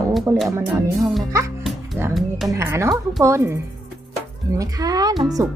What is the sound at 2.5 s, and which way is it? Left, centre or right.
Speech, centre.